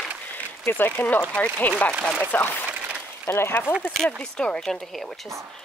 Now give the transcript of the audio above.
Because I cannot carry paint back by myself. And I have all this lovely storage under here, which is